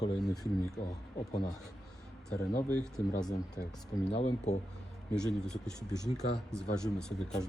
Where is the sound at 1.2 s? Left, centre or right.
Centre.